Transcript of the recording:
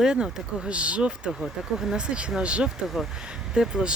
Такого жовтого, такого насичено жовтого, тепло.